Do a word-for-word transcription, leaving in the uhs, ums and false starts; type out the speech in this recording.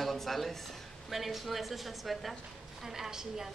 Gonzalez. My name is Melissa Sasueta. I'm Ashley Young.